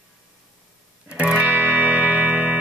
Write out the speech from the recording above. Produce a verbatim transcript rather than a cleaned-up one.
(no speech)